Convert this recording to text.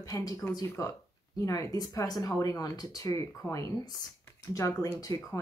Pentacles, you've got, you know, this person holding on to two coins, juggling two coins.